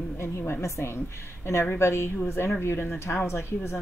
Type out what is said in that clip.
And he went missing. And everybody who was interviewed in the town was like, he was in